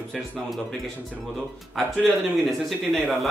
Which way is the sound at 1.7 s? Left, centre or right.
Centre.